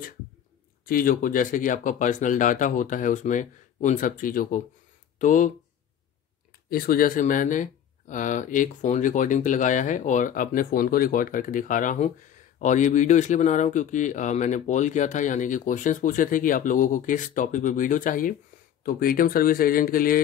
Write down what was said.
चीज़ों को, जैसे कि आपका पर्सनल डाटा होता है उसमें, उन सब चीज़ों को। तो इस वजह से मैंने एक फ़ोन रिकॉर्डिंग पे लगाया है और अपने फ़ोन को रिकॉर्ड करके दिखा रहा हूँ। और ये वीडियो इसलिए बना रहा हूँ क्योंकि मैंने पोल किया था, यानी कि क्वेश्चंस पूछे थे कि आप लोगों को किस टॉपिक पे वीडियो चाहिए। तो Paytm service agent के लिए।